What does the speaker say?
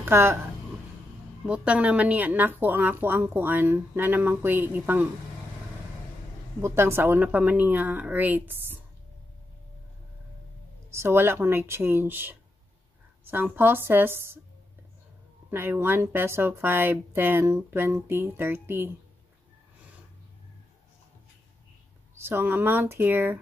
Ka butang naman ni nako ang ako ang kuan na naman ko'y gipang butang sa una pa man ni nga rates. So wala ko nag-change. So ang pulses na ay 1 peso, 5, 10, 20, 30. So ang amount here.